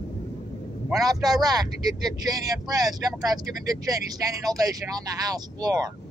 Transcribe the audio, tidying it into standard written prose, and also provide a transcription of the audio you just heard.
Went off to Iraq to get Dick Cheney and friends. Democrats giving Dick Cheney standing ovation on the House floor.